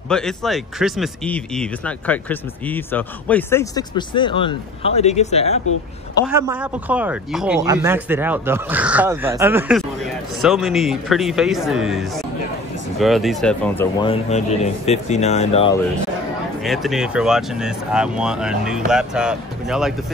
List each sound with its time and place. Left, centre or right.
0.1 s speech: centre
6.2 s speech: centre
14.0 s speech: centre
16.6 s speech: centre